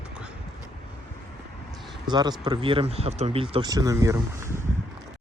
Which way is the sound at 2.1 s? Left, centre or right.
Centre.